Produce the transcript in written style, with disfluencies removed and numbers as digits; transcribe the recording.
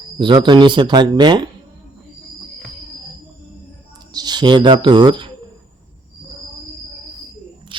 যত নিচে থাকবে সে ধাতুর।